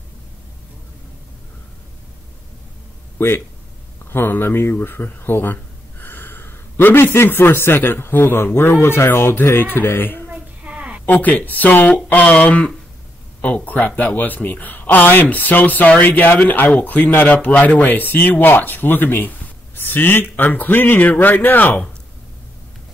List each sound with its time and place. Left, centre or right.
3.2 s speech: left
10.3 s a sound: right
11.1 s speech: left